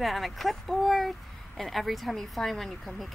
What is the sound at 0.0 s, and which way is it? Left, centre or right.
Speech, centre.